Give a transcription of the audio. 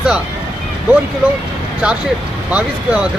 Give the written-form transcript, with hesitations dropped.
2 kilo 422.